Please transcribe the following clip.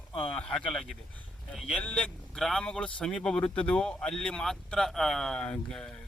ಹಾಕಲಾಗಿದೆ. ಎಲ್ಲಿ ಗ್ರಾಮಗಳು ಸಮೀಪ ಬರುತ್ತದೋ ಅಲ್ಲಿ ಮಾತ್ರ.